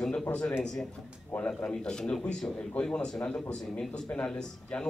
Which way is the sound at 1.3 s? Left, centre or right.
Left.